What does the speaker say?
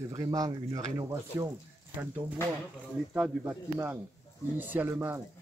C'est vraiment une rénovation. Quand on voit l'état du bâtiment initialement.